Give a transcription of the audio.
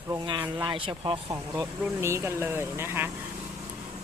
โรงงานลายเฉพาะของรถรุ่นนี้กันเลยนะคะ